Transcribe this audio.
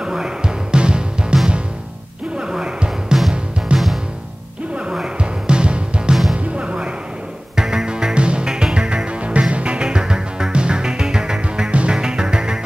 Right. Keep left right. Keep left right. Keep left right.